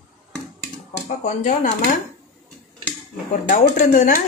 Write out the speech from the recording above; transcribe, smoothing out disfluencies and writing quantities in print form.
அப்பப்போ கொஞ்சம் நம்ம ஒரு டவுட் இருந்ததுன்னா.